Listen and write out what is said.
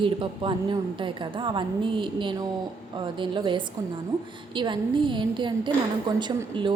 జీడిపప్పు అన్నీ ఉంటాయి కదా, అవన్నీ నేను దీనిలో వేసుకున్నాను. ఇవన్నీ ఏంటి అంటే మనం కొంచెం లో.